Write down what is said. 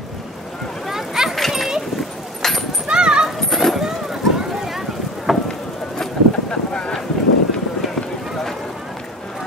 Echt niet.